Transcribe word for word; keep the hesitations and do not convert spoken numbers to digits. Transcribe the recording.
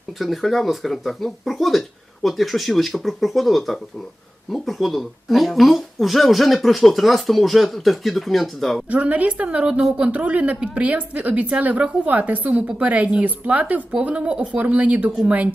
Це не халявно, скажімо так. Ну, проходить. От якщо щілочка про- проходила так, от воно. Ну, проходило. Ну, ну вже, вже не пройшло. В тринадцятому вже такі документи дав. Журналістам народного контролю на підприємстві обіцяли врахувати суму попередньої сплати в повному оформленні документів.